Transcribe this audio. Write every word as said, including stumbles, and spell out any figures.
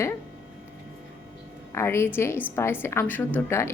আর এই যে স্পাইসি আমসত্ত্বটা।